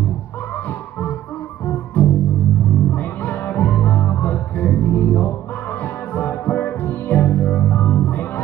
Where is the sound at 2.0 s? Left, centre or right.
Left.